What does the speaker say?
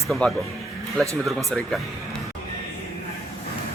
Wagą. Lecimy drugą seryjkę.